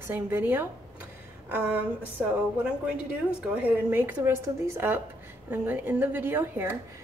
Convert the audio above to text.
Same video. So what I'm going to do is go ahead and make the rest of these up, and I'm going to end the video here.